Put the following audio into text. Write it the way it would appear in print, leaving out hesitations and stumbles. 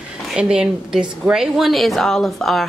And then this gray one is all of our